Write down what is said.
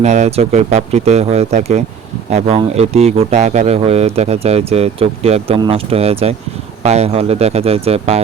চোখের পাপড়িতে হয়ে থাকে এবং এটি গোটা আকারে হয়ে দেখা যায় যে চোখটি একদম নষ্ট হয়ে যায়। পায়ে হলে দেখা যায় যে পায়ে।